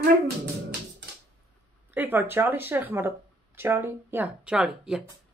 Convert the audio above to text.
Ik wou Charlie zeggen, maar dat... Charlie? Ja, Charlie, ja.